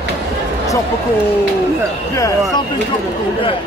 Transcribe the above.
Tropical, yeah, something tropical, yeah.